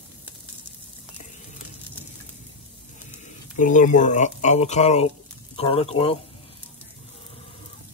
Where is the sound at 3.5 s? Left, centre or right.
Left.